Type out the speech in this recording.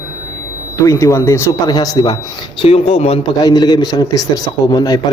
21 din. So parehas, di ba? So yung common, pag ay nilagay mo isang tester sa common ay